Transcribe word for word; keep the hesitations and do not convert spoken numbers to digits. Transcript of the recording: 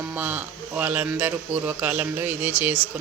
అమ్మ వాళ్ళందరూ పూర్వకాలంలో ఇదే చేసుకునే.